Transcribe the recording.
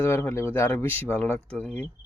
যাবার পারলে বোধহয় আরো বেশি ভালো লাগতো নাকি।